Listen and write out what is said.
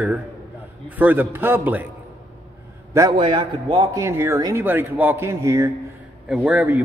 For the public. That way I could walk in here, or anybody could walk in here, and wherever you